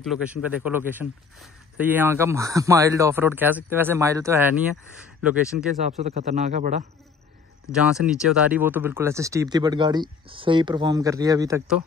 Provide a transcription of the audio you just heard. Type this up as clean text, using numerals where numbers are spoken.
Location पे देखो, location तो ये यहाँ का mild of road कह सकते हैं, वैसे माइल्ड तो है नहीं है, लोकेशन के हिसाब से तो खतरनाक है बड़ा। जहाँ से नीचे उतारी वो तो बिल्कुल ऐसे स्टीप थी, बट गाड़ी सही परफॉर्म कर रही है अभी तक तो।